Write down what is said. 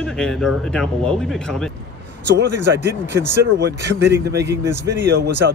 And or down below, leave me a comment. So one of the things I didn't consider when committing to making this video was how